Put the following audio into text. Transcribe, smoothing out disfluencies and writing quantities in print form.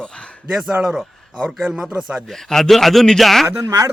ದೇಶ ಆಳೋರು, ಅವ್ರ ಕೈಲಿ ಮಾತ್ರ ಸಾಧ್ಯ. ಅದು ನಿಜ. ಅದನ್ನ.